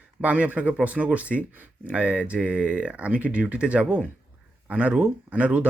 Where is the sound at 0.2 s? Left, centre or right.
Right.